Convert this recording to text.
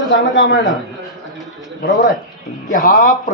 सांगणं काम आहे ना, बरोबर आहे की हा.